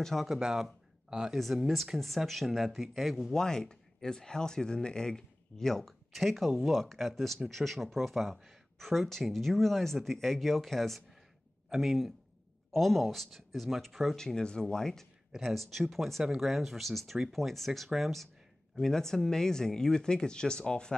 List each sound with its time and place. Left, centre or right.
0.0 s speech: centre
0.4 s speech: centre
3.3 s speech: centre
15.3 s speech: centre